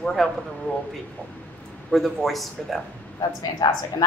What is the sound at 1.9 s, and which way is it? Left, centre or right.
Speech, centre.